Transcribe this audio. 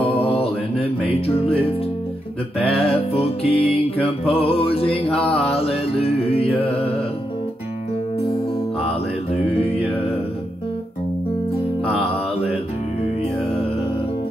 All in the major lift, the baffled king composing hallelujah, hallelujah, hallelujah.